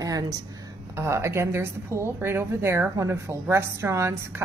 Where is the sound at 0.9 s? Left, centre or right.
Centre.